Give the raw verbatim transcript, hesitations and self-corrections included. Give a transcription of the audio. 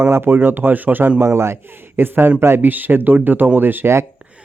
বাংলা পরিণত হয় শ্মশান বাংলায়। স্থান প্রায় বিশ্বের দরিদ্রতম দেশে। এক।